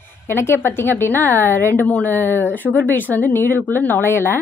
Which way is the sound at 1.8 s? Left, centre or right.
Left.